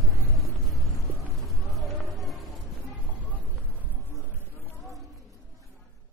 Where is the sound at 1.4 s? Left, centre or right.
Centre.